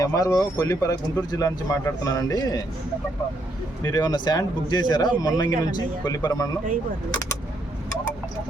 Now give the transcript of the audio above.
MRO Kollipara Guntur జిల్లా నుంచి మాట్లాడుతున్నానండి. మీరు ఏమన్నా శాండ్ బుక్ చేశారా మున్నంగి నుంచి కొల్లిపర మండలం?